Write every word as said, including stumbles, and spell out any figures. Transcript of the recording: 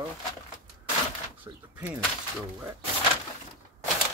Looks like the paint is still wet.